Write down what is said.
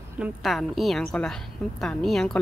น้ำตาลอีหยังก่อนล่ะ น้ำตาลอีหยังก่อน